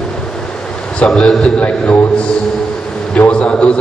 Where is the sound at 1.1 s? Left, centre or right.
Centre.